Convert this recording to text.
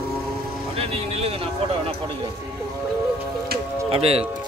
அப்படியே நீங்கள் நில்லுங்க, நான் ஃபோட்டோ வேணா போட்டுக்கிறேன். அப்படியே.